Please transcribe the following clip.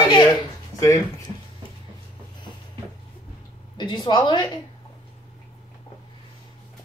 Yet. Same. Did you swallow it?